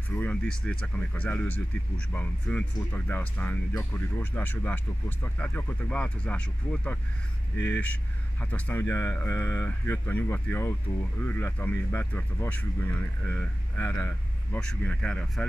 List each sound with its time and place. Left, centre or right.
0.2 s speech: centre
7.5 s speech: left
7.8 s speech: centre